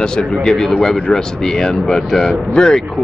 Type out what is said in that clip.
I said we'll give you the web address at the end, but very cool.